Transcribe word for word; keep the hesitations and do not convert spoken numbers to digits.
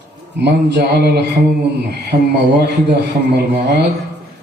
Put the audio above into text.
মান জাআলাল হামুমুন হাম্মা ওয়াহিদা হাম্মাল মাআদ।